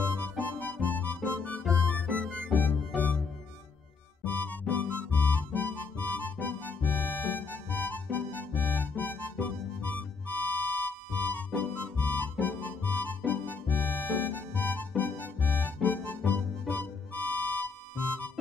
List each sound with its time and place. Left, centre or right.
0.2 s music: left
4.2 s music: left